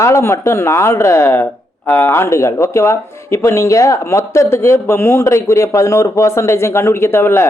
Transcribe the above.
காலம் மட்டும் 4.5 ஆண்டுகள். ஓகேவா? இப்போ நீங்கள் மொத்தத்துக்கு இப்போ மூன்றைக்குரிய 11% கண்டுபிடிக்க தேவையில்ல.